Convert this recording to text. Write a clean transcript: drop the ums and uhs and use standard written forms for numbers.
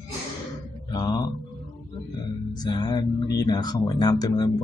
Đó, giá ghi là 0,5 tương đương.